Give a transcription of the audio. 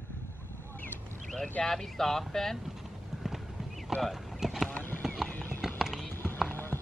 Good, Gabby, soften. Good. 1, 2, 3, 4.